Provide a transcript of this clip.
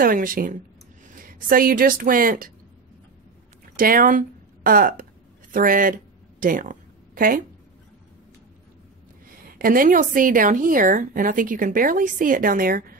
Sewing machine. So you just went down, up, thread, down, okay? And then you'll see down here, and I think you can barely see it down there,